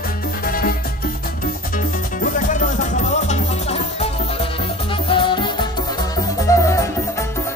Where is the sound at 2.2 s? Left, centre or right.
Left.